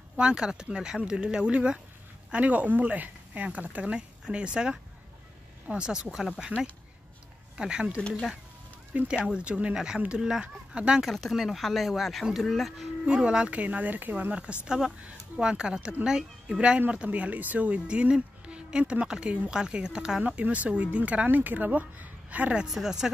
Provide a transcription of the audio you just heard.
Waan kala tagnay, alxamdulilah. Weliba anigoo umul ah ayaan kala tagnay aniga isaga, oon saas ku kala baxnay, alxamdulilah. Intii aan wada joognayna alxamdulilah, haddaan kala tagnayna waxaan leeyahay waa alxamdulilah. Wiil walaalkayna adeerkay waa mar kastaba. Waan kala tagnay. Ibraahim mar dambe hala isoo weydiinin. Inta maqalkayga muuqaalkayga taqaano ima soo weydiin karaa. Ninkii rabo ha raadsado isaga.